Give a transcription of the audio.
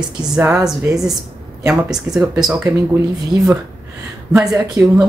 Pesquisar, às vezes, é uma pesquisa que o pessoal quer me engolir viva, mas é aquilo, não.